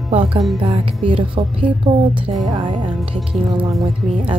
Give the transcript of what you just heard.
Welcome back, beautiful people. Today I am taking you along with me as